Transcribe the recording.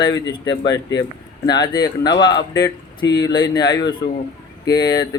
હતી step by step, અને આજે એક નવા અપડેટથી લઈને આવ્યો છું કે.